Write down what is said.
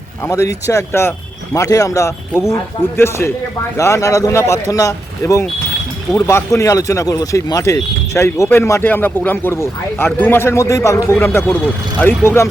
আমাদের ইচ্ছা একটা মাঠে আমরা প্রভুর উদ্দেশ্যে গান, আরাধনা, প্রার্থনা এবং প্রভুর বাক্য নিয়ে আলোচনা করব। সেই মাঠে, সেই ওপেন মাঠে আমরা প্রোগ্রাম করব। আর 2 মাসের মধ্যেই প্রোগ্রামটা করব। আর এই প্রোগ্রাম।